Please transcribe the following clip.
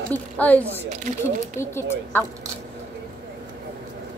Because you can take it out.